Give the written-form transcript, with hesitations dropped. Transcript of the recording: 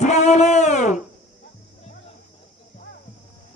కావాలి.